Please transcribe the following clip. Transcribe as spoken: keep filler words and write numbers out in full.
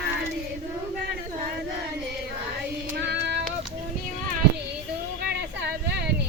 आली दुगड साजने बाई. माव पुनिवाली दुगड साजने.